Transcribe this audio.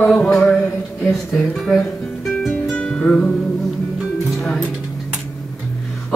Forward if the grip grew tight.